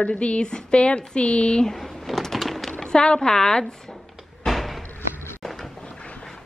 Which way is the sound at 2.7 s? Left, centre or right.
Left.